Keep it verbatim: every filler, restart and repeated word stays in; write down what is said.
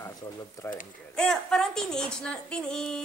Ah, so love triangle. Eh, parang teenage na, teenage.